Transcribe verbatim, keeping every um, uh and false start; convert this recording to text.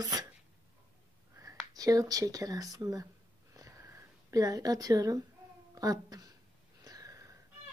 Kağıt şeker aslında. Bir dakika atıyorum. Attım.